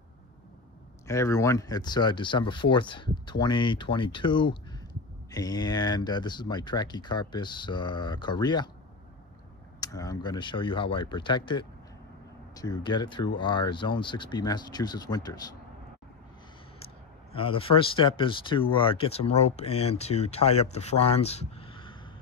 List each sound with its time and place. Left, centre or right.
1.0 s speech: centre
9.8 s a sound: centre
10.2 s speech: centre
17.4 s speech: left